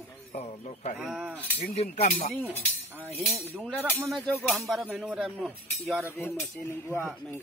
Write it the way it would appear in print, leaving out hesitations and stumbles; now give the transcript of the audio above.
Oh, lokha hin. Ringdim kamma. Ling, hi lungle rapma mejogo hambare menungremmo. Yarabe mo seningguwa mengga.